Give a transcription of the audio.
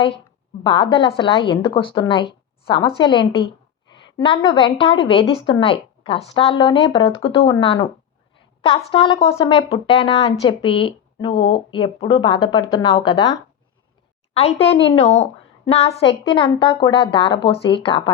బాధలు అసలు ఎందుకు వస్తున్నాయి? సమస్యలేంటి నన్ను వెంటాడి వేధిస్తున్నాయి? కష్టాల్లోనే బ్రతుకుతూ ఉన్నాను, కష్టాల కోసమే పుట్టానా అని చెప్పి నువ్వు ఎప్పుడూ బాధపడుతున్నావు కదా. అయితే నిన్ను నా శక్తినంతా కూడా దారపోసి కాపాడు.